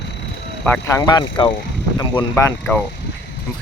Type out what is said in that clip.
ปากทางบ้านเก่า ตำบลบ้านเก่า